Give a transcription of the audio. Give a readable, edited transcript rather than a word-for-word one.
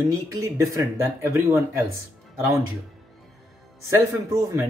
Uniquely different than everyone else around you. Self-improvement.